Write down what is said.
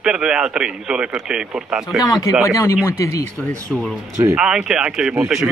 Per le altre isole, perché è importante. Salutiamo anche il guardiano di Montecristo, che è solo. Sì. Anche Montecristo.